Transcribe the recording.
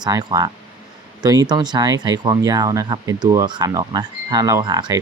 ซ้ายขวา ตัวนี้ต้องใช้ไขควงยาวนะครับ เป็นตัวขันออกนะ ถ้าเราหาไข